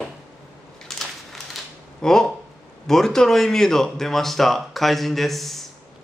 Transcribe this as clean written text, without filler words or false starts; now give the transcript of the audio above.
お、ボルトロイミュード出ました。怪人です。